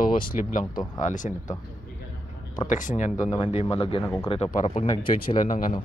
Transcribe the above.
Sleeve lang to. Alisin ito. Protection yan doon naman, hindi malagyan ng konkreto para pag nag-join sila ng ano.